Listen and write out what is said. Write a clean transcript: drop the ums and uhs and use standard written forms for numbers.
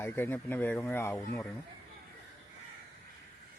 ആയിക്കഴിഞ്ഞാൽ പിന്നെ വേഗം വേഗം ആവും എന്ന് പറയുന്നു.